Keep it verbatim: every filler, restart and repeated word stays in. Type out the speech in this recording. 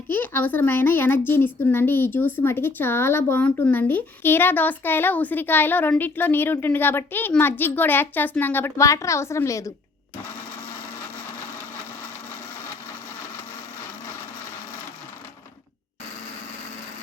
అవసరమైన ఎనర్జీని ఇస్తుందండి. ఈ జ్యూస్ మటుకి చాలా బాగుంటుందండి. కీరా దోసకాయలో ఉసిరికాయలో రెండిట్లో నీరు ఉంటుంది కాబట్టి మజ్జిగ కూడా యాడ్ చేస్తున్నాం కాబట్టి వాటర్ అవసరం లేదు.